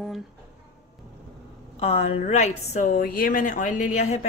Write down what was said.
Alright, सो ये मैंने oil ले लिया है।